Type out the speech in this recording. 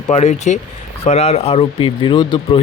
પાડ્યો છે. ફરાર આરોપી વિરુદ્ધ.